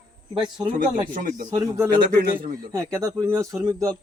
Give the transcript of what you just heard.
কি ভাই, শ্রমিক দল নাকি? শ্রমিক দল। শ্রমিক দলের উদ্যোগে, কেদারপুর ইউনিয়ন শ্রমিক দল। হ্যাঁ, কেদারপুর ইউনিয়ন শ্রমিক দল।